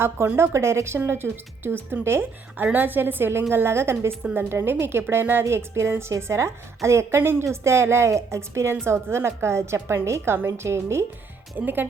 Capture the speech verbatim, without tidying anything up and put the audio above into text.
ఆ కొండ ఒక డైరెక్షన్లో చూ చూస్తుంటే అరుణాచల శివలింగంలాగా కనిపిస్తుందంటండి. మీకు ఎప్పుడైనా అది ఎక్స్పీరియన్స్ చేశారా? అది ఎక్కడి నుంచి చూస్తే ఎలా ఎక్స్పీరియన్స్ అవుతుందో నాకు చెప్పండి, కామెంట్ చేయండి. ఎందుకంటే.